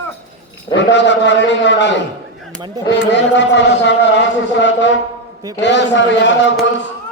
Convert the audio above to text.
రెండో జత రెడీగా ఉండాలి. శ్రీ వేణుగోపాల స్వామి ఆశీస్సులతో కేఎస్ఆర్ యాదవ్ బుల్స్.